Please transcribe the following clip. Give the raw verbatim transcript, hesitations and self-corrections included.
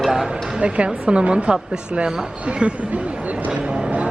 Bakın sunumun tatlışlığına.